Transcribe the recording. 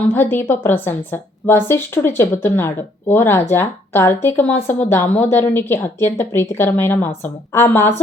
స్తంభదీప ప్రశంస. వశిష్ఠుడు చెబుతున్నాడు, ఓ రాజా, కార్తీక మాసము దామోదరునికి అత్యంత ప్రీతికరమైన మాసము. ఆ మాసం.